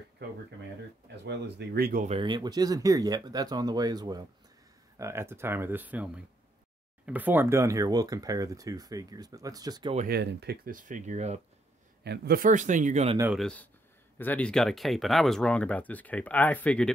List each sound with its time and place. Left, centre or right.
1.2 s speech: right
2.0 s speech: right
9.9 s speech: right
12.0 s speech: right
13.2 s speech: centre